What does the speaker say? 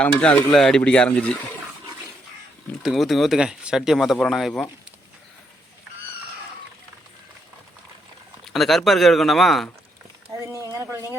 ஆரம்பிச்சோம், அதுக்குள்ளே அடி பிடிக்க ஆரம்பிச்சிருச்சு. ஊற்றுங்க ஊற்றுங்க ஊற்றுங்க. சட்டியை மாற்ற போகிறோம் நாங்கள் இப்போ. அந்த கருப்பாக இருக்க எடுக்கணுமா? அது நீங்கள் எங்கே நீங்கள்.